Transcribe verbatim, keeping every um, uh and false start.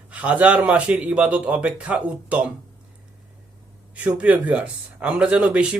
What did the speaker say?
হাজার মাসের ইবাদত অপেক্ষা উত্তম। সুপ্রিয় ভিউয়ার্স, আমরা যেন বেশি।